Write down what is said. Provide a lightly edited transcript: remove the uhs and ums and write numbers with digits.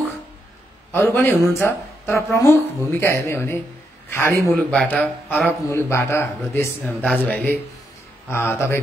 अरू पनि हुनुहुन्छ, तर प्रमुख भूमिका हेर्ने हो भने खाडी मुलुकबाट, अरब मुलुकबाट हाम्रो देश दाजुभाइले। तपाईँ।